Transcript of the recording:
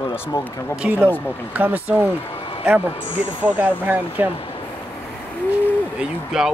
Smoking camera. Kilo, coming soon. Amber, get the fuck out of behind the camera. Ooh, there you go.